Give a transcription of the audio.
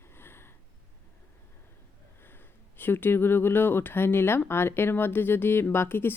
শুটকির গুঁড়োগুলো উঠায় নিলাম। আর এর মধ্যে যদি বাকি কিছু